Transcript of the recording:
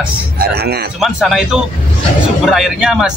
Air hangat. Cuman sana itu sumber airnya masih.